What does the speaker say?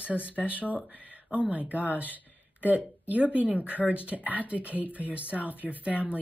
So special, oh my gosh, that you're being encouraged to advocate for yourself, your family.